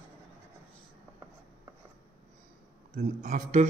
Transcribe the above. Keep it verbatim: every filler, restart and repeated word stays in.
Then after.